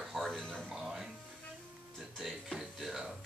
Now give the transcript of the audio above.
Heart and their mind that they could.